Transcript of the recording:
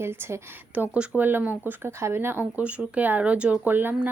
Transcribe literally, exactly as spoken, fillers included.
খেলছে। তো অঙ্কুশকে বললাম অঙ্কুশকে খাবে না, অঙ্কুশকে আরও জোর করলাম না।